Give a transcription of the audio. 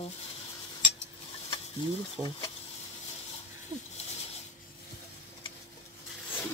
Beautiful.